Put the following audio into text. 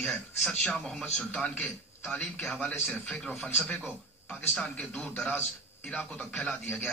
है। सर शाह मोहम्मद सुल्तान के तालीम के हवाले से फ़िक्र और फ़लसफ़े को पाकिस्तान के दूर दराज इलाकों तक फैला दिया गया।